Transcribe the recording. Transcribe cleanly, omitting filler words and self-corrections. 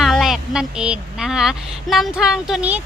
าแรกนั่นเองนะคะนำทางตัวนี้